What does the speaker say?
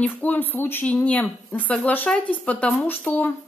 Ни в коем случае не соглашайтесь, потому что